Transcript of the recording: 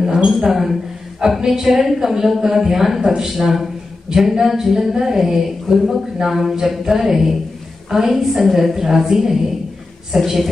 नामदान, अपने चरण कमलों का ध्यान बख्शना, झंडा झुलंदा रहे, गुरमुख नाम जपता रहे, आई संगत राजी रहे। सच्चे।